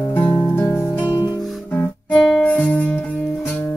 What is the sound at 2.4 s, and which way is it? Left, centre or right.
Music, left.